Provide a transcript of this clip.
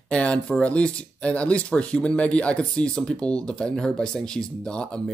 And at least for human Meggy, I could see some people defending her by saying she's not a